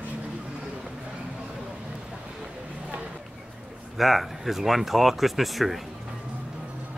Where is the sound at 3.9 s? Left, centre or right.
Centre.